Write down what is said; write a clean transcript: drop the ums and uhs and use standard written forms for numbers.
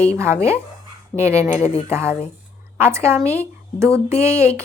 এইভাবে নেড়ে নেড়ে দিতে হবে। আজকে আমি দুধ দিয়েই এই।